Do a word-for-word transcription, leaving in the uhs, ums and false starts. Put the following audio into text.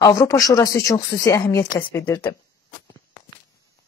Avropa Şurası üçün xüsusi əhəmiyyət kəsb edirdi.